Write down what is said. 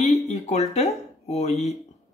Equal to OE.